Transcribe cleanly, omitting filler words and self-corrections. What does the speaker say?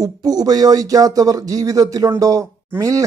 ഉപ്പ് ഉപയോഗിക്കാത്തവർ ജീവിതത്തിലുണ്ടോ? മിൽ.